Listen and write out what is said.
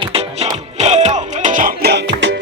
Champion.